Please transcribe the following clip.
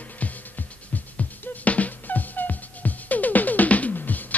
(no speech)